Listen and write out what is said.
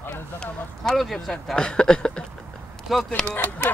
Halo dziewczęta. Co ty?